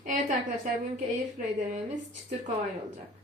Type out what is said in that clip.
Evet arkadaşlar, bugünkü airfryer denememiz çıtır kovayla olacak.